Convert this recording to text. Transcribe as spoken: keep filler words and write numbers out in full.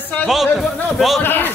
Volta, Pegou, não, volta.